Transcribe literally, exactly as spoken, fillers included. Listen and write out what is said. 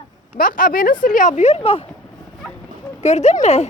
Bak abi nasıl yapıyor bak. Gördün mü?